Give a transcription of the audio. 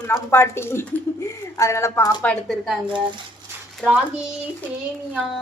நம்பாட்டி, அதனால பாப்பா எடுத்திருக்காங்க. ராகி சேமியா.